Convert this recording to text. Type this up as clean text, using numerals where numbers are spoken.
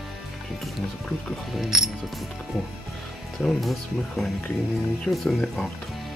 Тут на закрутках, але не на закрутках. О, це у нас механіка. І нічого, це не авто.